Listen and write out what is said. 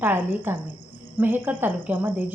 टाळली कामे. मेहकर तालुक्यामध्ये.